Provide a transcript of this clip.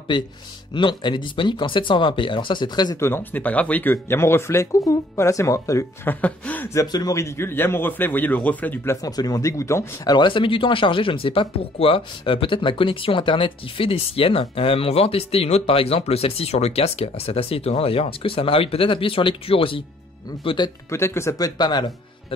Non, elle est disponible qu'en 720p. Alors ça, c'est très étonnant, ce n'est pas grave. Vous voyez qu'il y a mon reflet, coucou, voilà, c'est moi, salut. C'est absolument ridicule. Il y a mon reflet, vous voyez le reflet du plafond absolument dégoûtant. Alors là, ça met du temps à charger, je ne sais pas pourquoi. Peut-être ma connexion internet qui fait des siennes. On va en tester une autre, par exemple, celle-ci sur le casque. Ah, c'est assez étonnant d'ailleurs. Est-ce que ça m'a... Ah oui, peut-être appuyer sur lecture aussi. Peut-être que ça peut être pas mal.